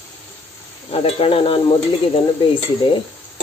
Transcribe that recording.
ಆದ ಕಾರಣ ನಾನು ಮೊದಲಿಗೆ ಇದನ್ನು ಬೇಯಿಸಿದೆ.